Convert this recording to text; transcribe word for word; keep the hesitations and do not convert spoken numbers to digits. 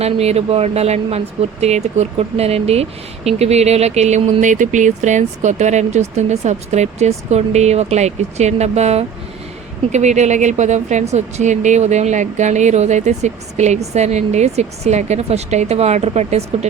మీరు బాగుండాలని మనస్ఫూర్తిగా అయితే కోరుకుంటున్నానండి. ఇంక వీడియోలోకి వెళ్ళే ముందు అయితే ప్లీజ్ ఫ్రెండ్స్, కొత్త వారైనా చూస్తుంటే సబ్స్క్రైబ్ చేసుకోండి, ఒక లైక్ ఇచ్చేయండి అబ్బా. ఇంకా వీడియోలోకి వెళ్ళిపోదాం ఫ్రెండ్స్, వచ్చేయండి. ఉదయం లెగ్గానే ఈ రోజు అయితే సిక్స్కి లెగ్సానండి. సిక్స్ లెగ్గానే ఫస్ట్ అయితే వాటర్ పట్టేసుకుంటే.